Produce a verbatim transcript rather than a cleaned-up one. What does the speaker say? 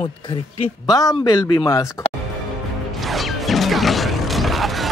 চমৎকার একটি বাম্বেলবি মাস্ক।